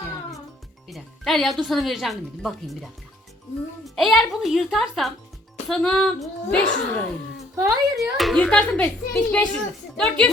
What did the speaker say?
Yani. Bir dakika. Derya dur, sana vereceğim demedim. Bakayım bir dakika. Eğer bunu yırtarsam sana 500 lira veririm. Hayır ya. Yırtarsam 500 lira. 400.